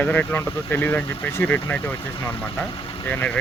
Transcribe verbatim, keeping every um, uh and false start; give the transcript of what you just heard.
Weather ఎట్లా ఉంటుందో తెలియదు అని చెప్పేసి రిటర్న్ అయితే వచ్చేసినాం అనమాట. ఇక నేను.